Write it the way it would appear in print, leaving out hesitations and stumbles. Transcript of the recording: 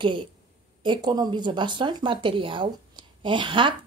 Que economiza bastante material, é rápido.